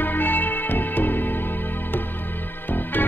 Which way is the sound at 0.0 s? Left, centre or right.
Left.